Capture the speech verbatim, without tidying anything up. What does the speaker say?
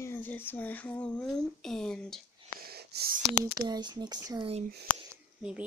Yeah, that's my whole room, and see you guys next time. Maybe.